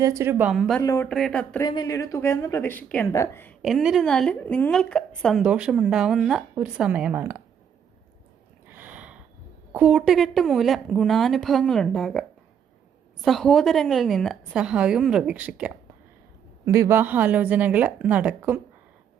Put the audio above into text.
വിചാരിച്ചൊരു bumper ലോട്ടറിയായിട്ട് അത്രയും വലിയൊരു തുകയൊന്നും പ്രതീക്ഷിക്കേണ്ട. എന്നിരുന്നാലും നിങ്ങൾക്ക് സന്തോഷമുണ്ടാവുന്ന ഒരു സമയമാണ്. കൂട്ടുകെട്ട് മൂലം ഗുണാനുഭവങ്ങളുണ്ടാകാം. സഹോദരങ്ങളിൽ നിന്ന് സഹായവും പ്രതീക്ഷിക്കാം. വിവാഹാലോചനകൾ നടക്കും.